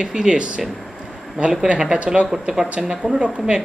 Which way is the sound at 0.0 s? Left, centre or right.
Centre.